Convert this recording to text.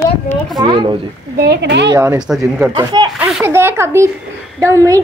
ये लो जी, देख रहे ये यान इसका जिम करता है। ऐसे देख, अभी 2 मिनट।